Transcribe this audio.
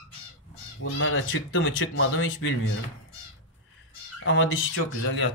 Bunlar da çıktı mı çıkmadı mı hiç bilmiyorum. Ama dişi çok güzel.